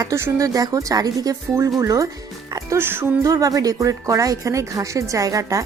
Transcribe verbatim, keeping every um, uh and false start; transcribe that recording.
এত সুন্দর দেখো চারিদিকে ফুলগুলো এত সুন্দরভাবে ডেকোরেট করা, এখানে ঘাসের জায়গাটা।